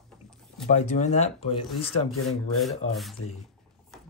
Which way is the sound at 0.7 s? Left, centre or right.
Centre.